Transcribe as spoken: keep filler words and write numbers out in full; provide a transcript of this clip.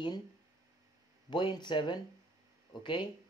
point seven, okay.